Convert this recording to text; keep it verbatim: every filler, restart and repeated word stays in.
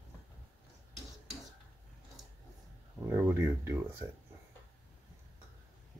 I wonder what he would do with it.